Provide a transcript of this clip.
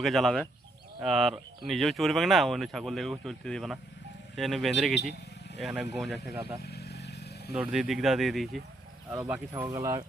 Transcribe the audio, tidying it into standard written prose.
জ্বালাবে, আর নিজেও চড়বে না, অন্য ছাগল দেখেও চড়তে দেবে না। সেখানে বেঁধে রেখেছি। এখানে গঞ্জ আছে, গাদা দৌড় দিয়ে দিকদা দিয়ে দিয়েছি। আর বাকি ছাগলগুলা।